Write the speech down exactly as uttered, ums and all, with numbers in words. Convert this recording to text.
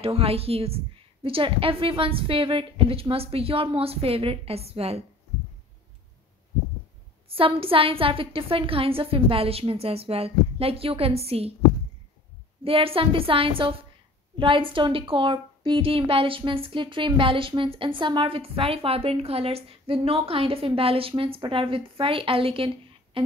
High heels, which are everyone's favorite and which must be your most favorite as well. Some designs are with different kinds of embellishments as well, like you can see. There are some designs of rhinestone decor, beady embellishments, glittery embellishments, and some are with very vibrant colors with no kind of embellishments but are with very elegant and